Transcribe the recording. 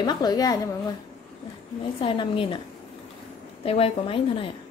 Mất lưỡi gà nha mọi người. Máy size 5.000 ạ. Tay quay của máy như thế này ạ.